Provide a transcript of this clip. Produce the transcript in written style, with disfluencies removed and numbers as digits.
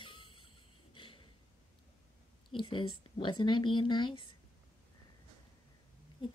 He says, wasn't I being nice?